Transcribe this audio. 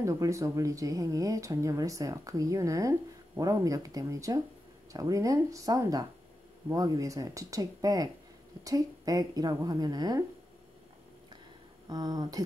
노블리스 오블리주의 행위에 전념을 했어요. 그 이유는 뭐라고 믿었기 때문이죠? 자, 우리는 싸운다. 뭐 하기 위해서요? To take back. Take back 이라고 하면은